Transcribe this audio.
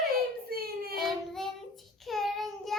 Emziğini. Emziğini çıkarınca.